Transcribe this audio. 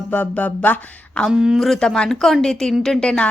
అబ్బబ్బబ్బా అమృతం అనుకోండి తింటుంటే.